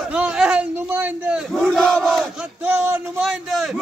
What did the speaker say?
नाअहल नुमाइंदे मुर्दाबाद, गद्दार नुमाइंदे।